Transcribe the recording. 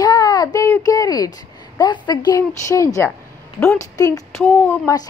Yeah, there you get it. That's the game changer. Don't think too much.